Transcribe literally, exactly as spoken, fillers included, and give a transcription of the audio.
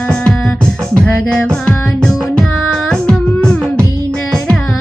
భగవాను నామం వినరా.